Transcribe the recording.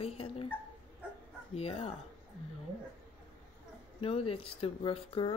Heather? Yeah. No. No, that's the rough girl.